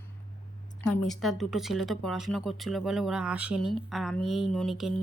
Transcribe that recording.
আর মেজদার দুটো ছেলে তো পড়াশোনা করছিলো বলে ওরা আসেনি। আর আমি এই ননিকে নিয়ে।